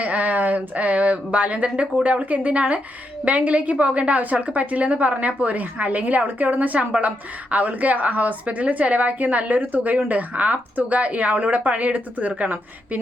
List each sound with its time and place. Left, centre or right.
0.0 s a woman's voice: right